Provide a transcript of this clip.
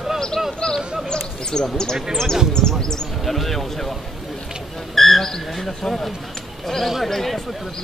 Eso era mucho. Ya lo digo, se va.